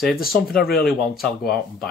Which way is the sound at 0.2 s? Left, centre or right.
Left.